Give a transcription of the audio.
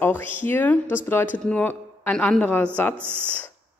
Auch hier, das bedeutet nur ein anderer Satz.